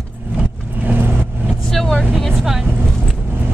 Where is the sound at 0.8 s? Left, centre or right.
Right.